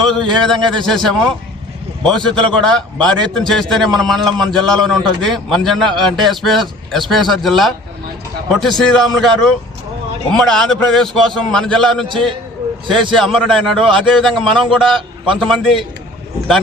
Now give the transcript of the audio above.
రోజు ఏ విధంగా అయితే చేసామో భవిష్యత్తులో కూడా భారీ ఎత్తున చేస్తేనే మన మండలం మన జిల్లాలోనే ఉంటుంది. మన జిల్లా అంటే ఎస్పీఎస్ఆర్ జిల్లా. పొట్టి శ్రీరాములు గారు ఉమ్మడి ఆంధ్రప్రదేశ్ కోసం మన జిల్లా నుంచి చేసి అమరుడైనాడు. అదేవిధంగా మనం కూడా కొంతమంది దాని.